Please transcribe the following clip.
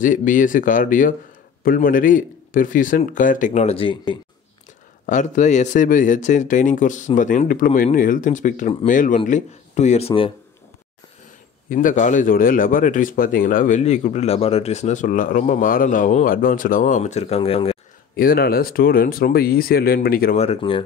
BSc cardio pulmonary perfusion care technology. அடுத்தது SI by HI training கோர்சஸ்ன்னு பார்த்தீங்கன்னா diploma in health inspector male only 2 இயர்ஸுங்க. இந்த காலேஜோட laboratories பார்த்தீங்கன்னா well equipped லெபார்டரிஸ்னு சொல்லலாம். ரொம்ப மாடர்னாகவும் அட்வான்ஸ்டாகவும் அமைச்சிருக்காங்க. இதனால் ஸ்டூடெண்ட்ஸ் ரொம்ப ஈஸியாக லேர்ன் பண்ணிக்கிற மாதிரி இருக்குங்க.